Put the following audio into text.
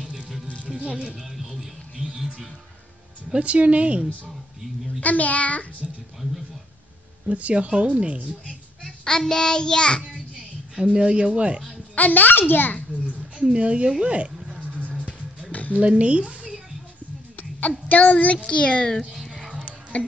What's your name? Amelia. What's your whole name? Amelia. Amelia what? Amelia. Amelia what? Lanice? I don't look you.